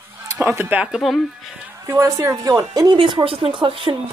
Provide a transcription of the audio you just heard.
Off the back of them. If you want to see a review on any of these horses in the collection,